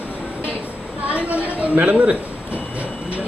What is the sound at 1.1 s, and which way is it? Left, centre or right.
A man's voice, right.